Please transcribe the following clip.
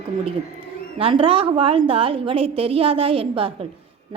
முடியும். நன்றாக வாழ்ந்தால் இவனை தெரியாதா என்பார்கள்.